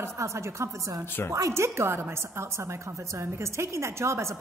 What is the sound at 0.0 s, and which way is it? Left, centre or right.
A woman's voice, right.